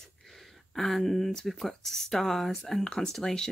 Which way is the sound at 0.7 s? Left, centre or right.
Centre.